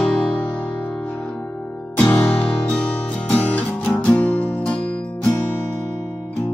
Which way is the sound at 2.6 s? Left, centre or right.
Centre.